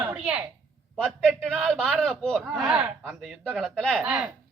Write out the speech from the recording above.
18 நாள் பாரத போர். அந்த யுத்த களத்துல.